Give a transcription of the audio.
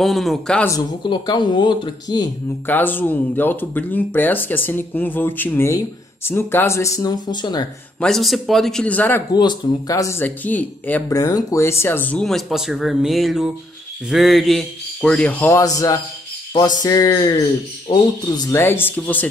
Bom, no meu caso, eu vou colocar um outro aqui, no caso um de alto brilho impresso, que é CN com 1,5 volt, se no caso esse não funcionar. Mas você pode utilizar a gosto, no caso esse aqui é branco, esse é azul, mas pode ser vermelho, verde, cor de rosa, pode ser outros LEDs que você